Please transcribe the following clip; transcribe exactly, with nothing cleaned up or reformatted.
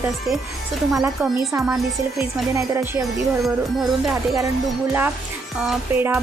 असते. सो तुम्हाला कमी सामान दिसेल फ्रीजमध्ये, नाहीतर अशी अगदी भरभरून भरून राहते, कारण डुगूला पेढा.